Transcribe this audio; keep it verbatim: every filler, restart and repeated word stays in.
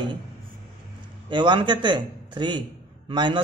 ଏ one କେତେ? Three minus.